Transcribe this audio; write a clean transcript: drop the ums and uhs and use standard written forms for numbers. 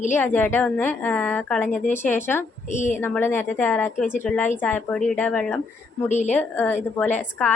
ആ ജട ഒന്ന് കളഞ്ഞതിന് ശേഷം ഈ നമ്മൾ നേരത്തെ തയ്യാറാക്കി വെച്ചിട്ടുള്ള ഈ ചായപ്പൊടിയുടെ വെള്ളം മുടിയിൽ ഇതുപോലെ.